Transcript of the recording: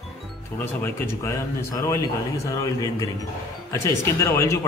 थोड़ा सा बाइक का झुकाया हमने, सारा ऑयल निकालेंगे, सारा ऑयल ड्रेन करेंगे। अच्छा, इसके अंदर ऑयल जो